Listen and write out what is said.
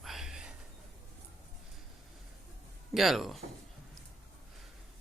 Gel baba.